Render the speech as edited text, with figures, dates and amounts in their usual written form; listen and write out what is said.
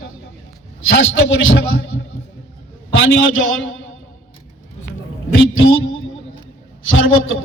স্বাস্থ্য পরিষেবা, পানীয় জল, বিদ্যুৎ সর্বত্র।